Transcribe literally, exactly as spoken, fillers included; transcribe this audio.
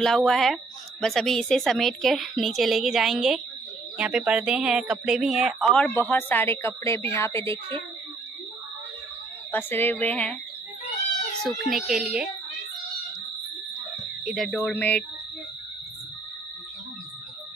खुला हुआ है, बस अभी इसे समेट के नीचे लेके जाएंगे। यहाँ पे पर्दे हैं, कपड़े भी हैं और बहुत सारे कपड़े भी यहाँ पे देखिए पसरे हुए हैं सूखने के लिए। इधर डोरमेट।